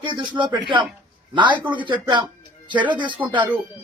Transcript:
దృష్టిలో పెట్టాం, నాయకులకు చెప్పాం, చర్య తీసుకుంటారు.